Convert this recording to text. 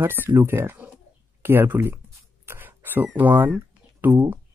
Look here carefully. So 1, 2.